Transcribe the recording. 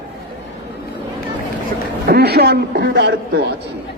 ভীষণ ক্ষুধার্ত আছি।